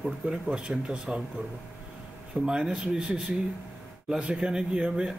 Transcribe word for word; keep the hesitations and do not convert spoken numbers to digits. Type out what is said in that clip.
Put করে কোশ্চেনটা solve করব। So minus VCC plus এখানে কি হবে?